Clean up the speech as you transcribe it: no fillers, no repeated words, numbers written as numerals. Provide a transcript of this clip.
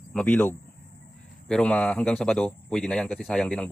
Mabilog. Pero hanggang Sabado, pwede na yan kasi sayang din ang